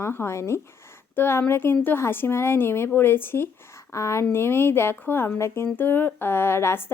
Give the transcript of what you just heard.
হয়নি। তো আমরা কিন্তু হাসিমারায় নেমে পড়েছি। আর নেমেই দেখো আমরা কিন্তু রাস্তা।